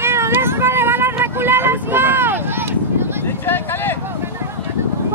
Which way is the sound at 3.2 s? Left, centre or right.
Left.